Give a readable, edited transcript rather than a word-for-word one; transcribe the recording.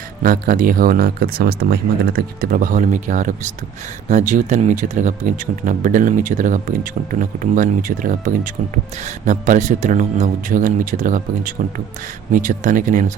నాకు కాదు యెహోవా, నాకు కాదు, సమస్త మహిమ, ఘనత, కీర్తి, ప్రభావాలు మీకు ఆరోపిస్తూ, నా జీవితాన్ని మీ చేతులకు అప్పగించుకుంటూ, నా బిడ్డలను మీ చేతులకు అప్పగించుకుంటూ, నా కుటుంబాన్ని మీ చేతులకు అప్పగించుకుంటూ, నా పరిస్థితులను, నా ఉద్యోగాన్ని మీ చేతులకు అప్పగించుకుంటూ, మీ చిత్తానికి నేను.